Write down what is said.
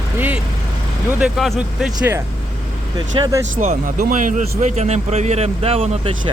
І люди кажуть, тече. Тече десь шланга. Думаю, що ж витягнемо, провіримо, де воно тече.